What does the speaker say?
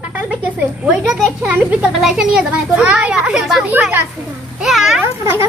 কাঁঠাল পেকেছে, ওইটা দেখছেন, আমি বিকালবেলা এসে নিয়ে যাবো। তোর ঠিক আছে।